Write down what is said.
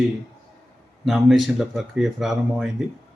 నామినేషన్ల ప్రక్రియ ప్రారంభమైంది.